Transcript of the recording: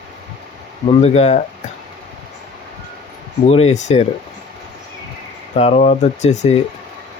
ముందుగా బూర వేసారు. తర్వాత వచ్చేసి.